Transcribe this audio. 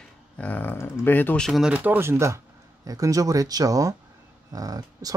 매도 시그널이 떨어진다. 근접을 했죠.